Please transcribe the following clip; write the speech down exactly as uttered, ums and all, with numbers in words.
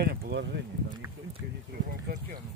Положение, там никто ничего не трогает.